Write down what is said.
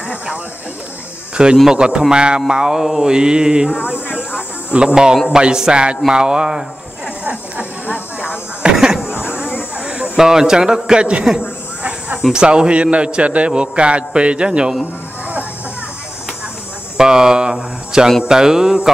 ឃើញមុខអាត្មាមកអីលបងបីសាចមកដល់អញ្ចឹងទៅកិច្ចមិនសូវហ៊ាននៅចិត្តទេព្រោះកាចពេកណាញោម។ បើចឹងទៅ។